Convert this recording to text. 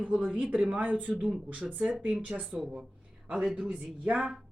В голові тримаю цю думку, що це тимчасово. Але, друзі, я.